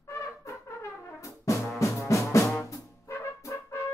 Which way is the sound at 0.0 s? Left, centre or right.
Left.